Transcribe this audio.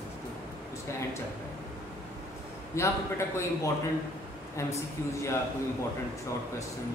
उसका एंड चल रहा है। यहाँ पर बेटा कोई इंपॉर्टेंट MCQs या कोई important short question.